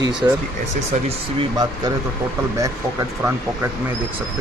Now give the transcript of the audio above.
जी sir. इसकी accessories की भी बात करें तो total back pocket front pocket में देख सकते।